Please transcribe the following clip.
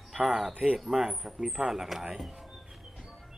ผ้าเทพมากครับ มีผ้าหลากหลาย